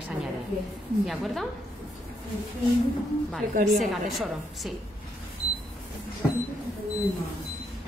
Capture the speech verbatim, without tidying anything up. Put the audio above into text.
Añade. ¿De acuerdo? Vale, seca, tesoro, sí.